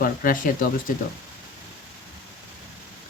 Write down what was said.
Park রাশিয়াতে অবস্থিত।